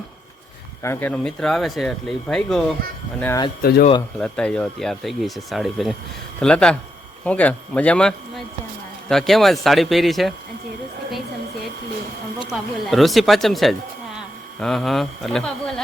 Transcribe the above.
કારણ કે એનો મિત્ર આવે છે એટલે એ ભાઈ ગયો. અને આજ તો જો લતા જો તૈયાર થઈ ગઈ છે સાડી પહેરી. તો લતા, શું કે, મજામાં? મજામાં. તો કેમ આજ સાડી પહેરી છે? આજે ઋષિ પંચમ છે એટલે પપ્પા બોલા. ઋષિ પાંચમ છે આજ? હા. હા, એટલે પપ્પા બોલા.